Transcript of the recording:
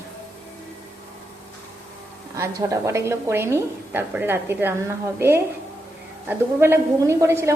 আর ঝটাপট এগুলো করে নিই, তারপরে রাতের রান্না হবে। আর দুপুরবেলা ঘুগনি করেছিলাম।